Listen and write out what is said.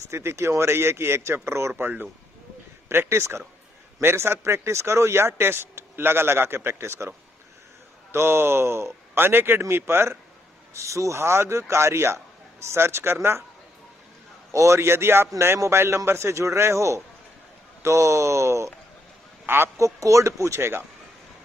स्थिति क्यों हो रही है कि एक चैप्टर और पढ़ लूं। प्रैक्टिस करो, मेरे साथ प्रैक्टिस करो या टेस्ट लगा लगा के प्रैक्टिस करो। तो अनअकैडमी पर सुहाग कारिया सर्च करना, और यदि आप नए मोबाइल नंबर से जुड़ रहे हो तो आपको कोड पूछेगा।